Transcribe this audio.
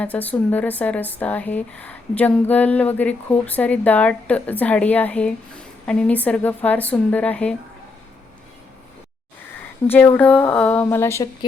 सुंदर असा रस्ता आहे. जंगल वगैरे खूप सारी दाट झाडी आहे आणि निसर्ग फार सुंदर आहे. जेवढं मला शक्य.